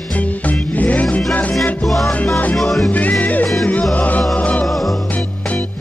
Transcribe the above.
Mientras que tu alma me olvida.